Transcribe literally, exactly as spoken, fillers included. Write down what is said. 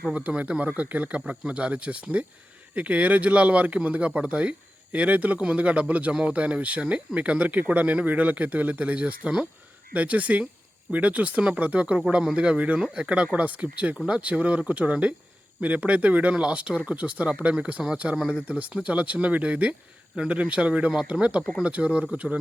ప్రభుత్వం అయితే మరొక కీలక ప్రకటన జారీ చేసింది. ఇక ఏ ఏ జిల్లాల వారికి ముందుగా పడతాయి, ఏ రైతులకు ముందుగా డబ్బులు జమ అవుతాయనే విషయాన్ని మీకు అందరికీ కూడా నేను వీడియోలకైతే వెళ్ళి తెలియజేస్తాను. దయచేసి వీడియో చూస్తున్న ప్రతి ఒక్కరు కూడా ముందుగా వీడియోను ఎక్కడా కూడా స్కిప్ చేయకుండా చివరి వరకు చూడండి. మీరు ఎప్పుడైతే వీడియోను లాస్ట్ వరకు చూస్తారో అప్పుడే మీకు సమాచారం అనేది తెలుస్తుంది. చాలా చిన్న వీడియో ఇది, రెండు నిమిషాల వీడియో మాత్రమే. తప్పకుండా చివరి వరకు చూడండి.